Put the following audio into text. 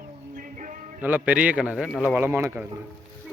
நல்லா பெரிய கிணறு, நல்ல வளமான கிணறு.